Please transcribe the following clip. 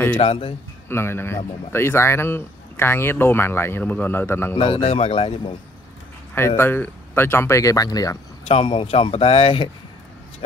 ច្រើនទៅ ហ្នឹងហើយហ្នឹងហើយតែអ៊ីស្រាអែលហ្នឹងការងារដូរប៉ុន្មានកន្លែងឬមួយក៏នៅតែនឹង នៅមួយកន្លែងនេះបង។ ហើយទៅចំពេលគេបាញ់គ្នាអត់? ចំបងចំប៉ុន្តែ។